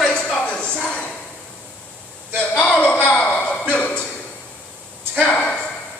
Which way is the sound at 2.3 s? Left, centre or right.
Left.